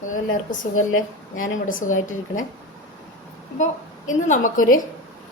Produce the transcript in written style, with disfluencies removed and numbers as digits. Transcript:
എല്ലാവർക്കും സുഖമല്ലേ? ഞാനിവിടെ സുഖമായിട്ടിരിക്കണേ. അപ്പോൾ ഇന്ന് നമുക്കൊരു